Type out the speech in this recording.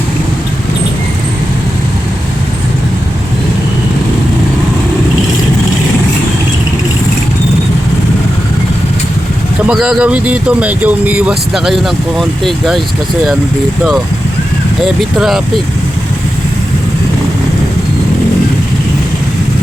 Sa magagawi dito, medyo umiwas na kayo ng konti guys kasi ano dito, heavy traffic.